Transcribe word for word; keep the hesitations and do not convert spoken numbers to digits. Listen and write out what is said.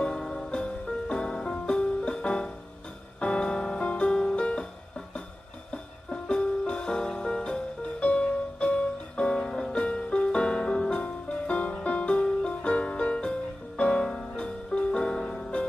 (no speech)